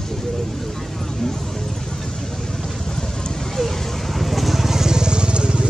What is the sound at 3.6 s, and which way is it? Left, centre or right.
Vehicle, centre.